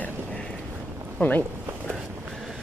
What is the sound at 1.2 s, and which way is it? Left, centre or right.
Speech, left.